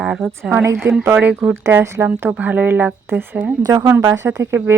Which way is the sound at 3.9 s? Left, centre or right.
Right.